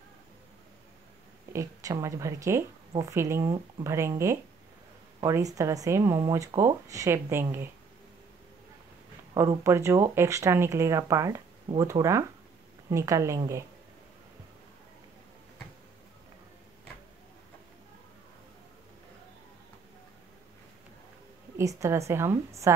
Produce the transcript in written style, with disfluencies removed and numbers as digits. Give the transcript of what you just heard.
एक चम्मच भर के वो फिलिंग भरेंगे और इस तरह से मोमोज को शेप देंगे और ऊपर जो एक्स्ट्रा निकलेगा पार्ट वो थोड़ा निकाल लेंगे। इस तरह से हम।